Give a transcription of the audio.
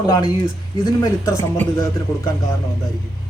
കൊണ്ടാണ് ഈ ഇതിന്മേൽ ഇത്ര സമ്മർദ്ദം ഇദ്ദേഹത്തിന് കൊടുക്കാൻ കാരണം എന്തായിരിക്കും?